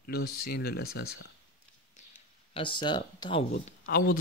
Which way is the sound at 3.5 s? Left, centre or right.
Left.